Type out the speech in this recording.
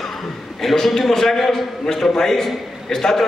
En los últimos años, nuestro país está